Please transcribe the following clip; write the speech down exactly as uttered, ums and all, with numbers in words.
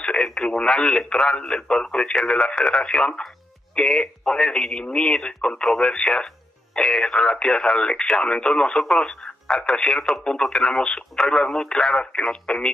El Tribunal Electoral del Poder Judicial de la Federación, que puede dirimir controversias eh, relativas a la elección. Entonces nosotros hasta cierto punto tenemos reglas muy claras que nos permiten.